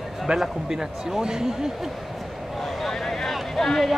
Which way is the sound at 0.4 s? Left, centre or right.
Centre.